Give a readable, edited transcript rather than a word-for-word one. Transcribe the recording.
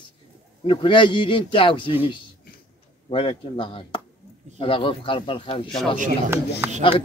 Nekkni ay yilin d tiɛawzin-is. Walakin Allah ɣaleb. Ad aɣ-iwefeq Rebbi lxir, ncallah.